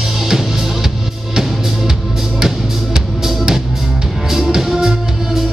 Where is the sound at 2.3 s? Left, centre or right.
Centre.